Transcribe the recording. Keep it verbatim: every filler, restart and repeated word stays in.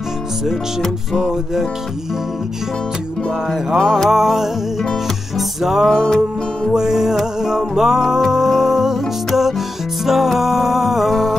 Searching for the key to my heart, somewhere amongst the stars.